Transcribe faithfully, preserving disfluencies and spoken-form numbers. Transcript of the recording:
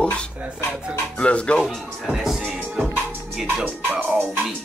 Let's go. How that saying go? Get dope by all means.